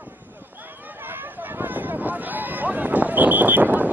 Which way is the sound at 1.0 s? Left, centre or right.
Right.